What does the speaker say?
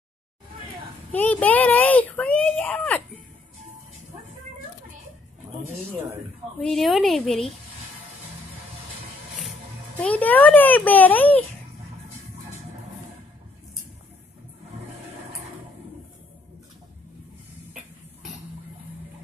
Hey, Betty, what are you doing? What are you doing, hey, Betty? What are you doing, hey, Betty?